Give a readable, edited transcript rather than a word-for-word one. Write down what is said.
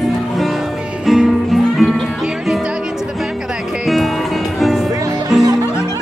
He already dug into the back of that cake.